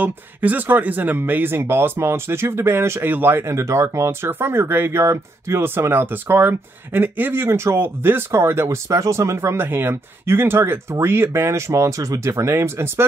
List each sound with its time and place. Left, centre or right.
0.0 s speech: right